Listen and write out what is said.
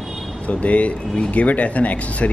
So we give it as an accessory.